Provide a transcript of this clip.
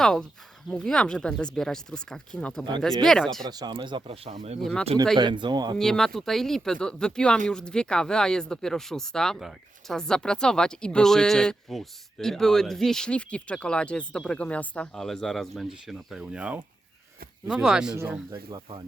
O, mówiłam, że będę zbierać truskawki, no to będę Tak jest, zbierać. Zapraszamy, zapraszamy, bo Nie ma dziewczyny pędzą, a tu Nie ma tutaj lipy. Wypiłam już dwie kawy, a jest dopiero szósta. Tak. Czas zapracować. Koszyczek pusty, I były dwie śliwki w czekoladzie z Dobrego Miasta. Ale zaraz będzie się napełniał. No Wybierzemy właśnie. rządek dla pani.